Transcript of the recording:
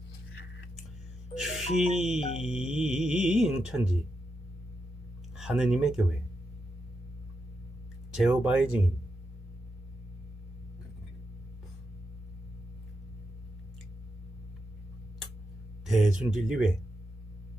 신천지, 하느님의 교회, 제호바의 증인, 대순진리회.